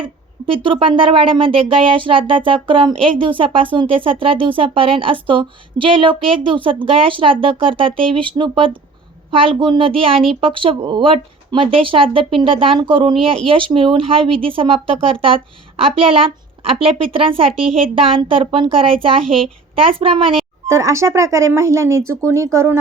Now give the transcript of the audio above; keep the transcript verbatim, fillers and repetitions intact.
पितृपंधरवाड्यामध्ये गया श्राद्धाचा क्रम एक दिवसापासून ते सतरा दिवसापर्यंत असतो. जे लोक एक दिवसात गया श्राद्ध करतात ते विष्णुपद, फाल्गुन नदी आणि पक्षवटमध्ये श्राद्ध पिंडदान करून यश मिळवून हा विधी समाप्त करतात. आपल्याला आपल्या पितरांसाठी हे दान तर्पण करायचं आहे. त्याचप्रमाणे तर अशा प्रकारे महिलांनी चुकूनही करू.